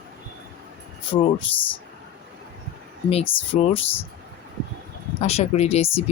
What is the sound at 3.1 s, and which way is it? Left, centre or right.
Speech, left.